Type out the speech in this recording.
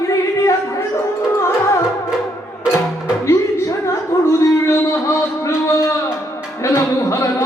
ಕಿರೀಟಿಯ ಧರೆದು ಈ ಕ್ಷಣ ಕೊಡು ದಿವ್ಯ ಮಹಾಸ್ತ್ರವ ಎಲವು ಹರನ.